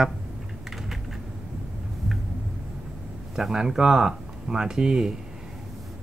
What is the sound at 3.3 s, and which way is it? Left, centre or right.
Speech, centre.